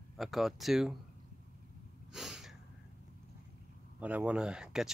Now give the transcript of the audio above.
I caught two, but I want to catch